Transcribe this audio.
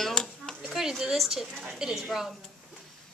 According to this chip, it is wrong.